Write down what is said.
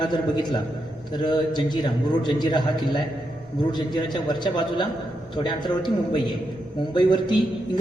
जर बघितला तर जंजिरा, मुरुड जंजिरा हा किल्ला आहे. मुरुड जंजिराच्या वरच्या बाजूला थोड्या अंतरावरती मुंबई आहे. मुंबईवरती.